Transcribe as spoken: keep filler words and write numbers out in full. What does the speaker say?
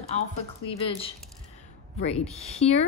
Alpha cleavage right here.